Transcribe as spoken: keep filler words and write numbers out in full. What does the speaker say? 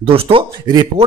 दोस्तों, रिपोर्ट।